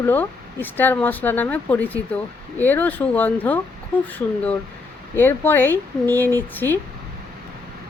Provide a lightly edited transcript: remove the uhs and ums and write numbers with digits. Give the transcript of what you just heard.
Star মশলা নামে পরিচিত, এরও সুগন্ধ খুব সুন্দর। এরপরেই নিয়ে নিচ্ছি।